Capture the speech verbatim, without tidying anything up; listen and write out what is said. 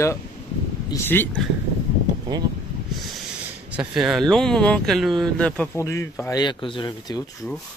Là, ici, pour pondre. Ça fait un long moment qu'elle n'a pas pondu, pareil à cause de la météo toujours.